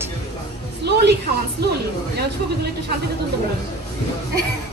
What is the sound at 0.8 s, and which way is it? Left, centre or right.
Speech, right.